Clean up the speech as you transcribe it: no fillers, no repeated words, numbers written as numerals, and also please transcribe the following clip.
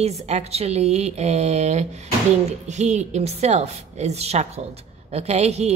He's actually he himself is shackled. Okay, he